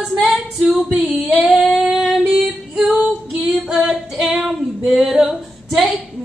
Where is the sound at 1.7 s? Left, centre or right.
Centre.